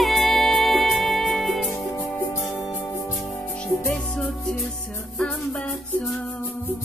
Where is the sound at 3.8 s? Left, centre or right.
Centre.